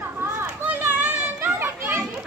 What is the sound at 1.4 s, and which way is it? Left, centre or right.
Children playing, right.